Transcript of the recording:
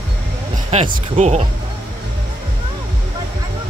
That's cool.